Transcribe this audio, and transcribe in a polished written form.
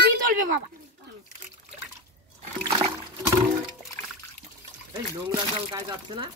চলবে বাবা। এই নোংরা জল গায়ে যাচ্ছে না।